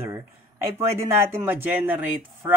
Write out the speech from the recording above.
Ay pwede natin ma-generate from